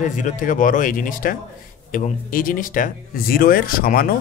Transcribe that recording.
জিরোর থেকে বড় এই জিনিসটা, এবং এই জিনিসটা জিরো এর সমানও।